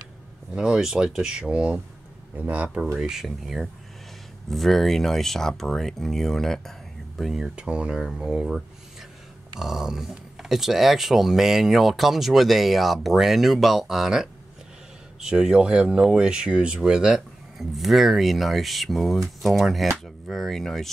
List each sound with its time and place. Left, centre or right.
0.6 s speech: centre
3.0 s speech: centre
7.5 s speech: centre
9.6 s speech: centre